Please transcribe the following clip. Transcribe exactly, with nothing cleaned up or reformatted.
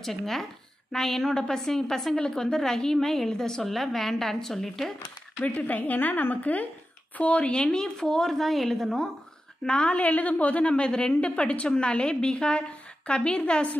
வச்சுக்கோங்க. நான் என்னோடய பசங்க பசங்களுக்கு வந்து ரஹீமை எழுத சொல்ல வேண்டான்னு சொல்லிட்டு விட்டுட்டேன். ஏன்னா நமக்கு four any four தான் எழுதணும். நாலு எழுதும்போது நம்ம இது ரெண்டு படித்தோம்னாலே பீகார் கபீர்தாஸ்.